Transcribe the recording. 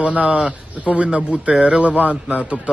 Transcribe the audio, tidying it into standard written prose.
Вона повинна бути релевантна, тобто.